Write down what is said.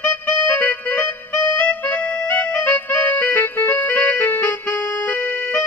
(no speech)